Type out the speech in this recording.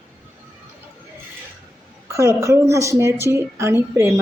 खळखळून हसण्याची आणि प्रेमा.